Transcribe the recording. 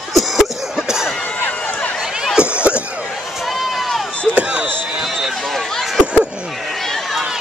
Still no snaps on both.